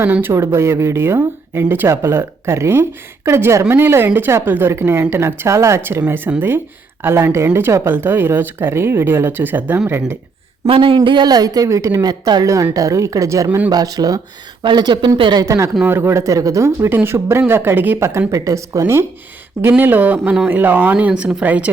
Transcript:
మనం చూడబోయే వీడియో ఎండు చేపల కర్రీ. ఇక్కడ జర్మనీలో ఎండు చేపలు దొరికినాయి అంటే నాకు చాలా ఆశ్చర్యం వేసింది. అలాంటి ఎండు చేపలతో ఈరోజు కర్రీ వీడియోలో చూసేద్దాం రండి. మన ఇండియాలో అయితే వీటిని మెత్తాళ్ళు అంటారు. ఇక్కడ జర్మన్ భాషలో వాళ్ళు చెప్పిన పేరు అయితే నాకు నోరు కూడా తిరగదు. వీటిని శుభ్రంగా కడిగి పక్కన పెట్టేసుకొని గిన్నెలో మనం ఇలా ఆనియన్స్ని ఫ్రై